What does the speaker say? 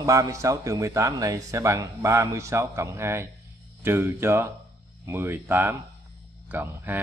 36 trừ 18 này sẽ bằng 36 cộng 2 trừ cho 18 cộng 2.